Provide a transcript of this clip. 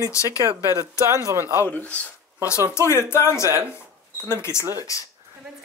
Niet checken bij de tuin van mijn ouders. Maar als we dan toch in de tuin zijn, dan heb ik iets leuks.